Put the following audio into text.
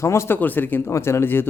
সমস্ত কোর্সের কিন্তু আমার চ্যানেলে যেহেতু।